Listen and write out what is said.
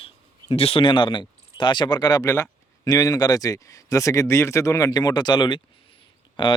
दिसून येणार नाही. तर अशा प्रकारे आपल्याला नियोजन करायचं आहे. जसं की 1.5 ते 2 घंटे मोटर चालवली.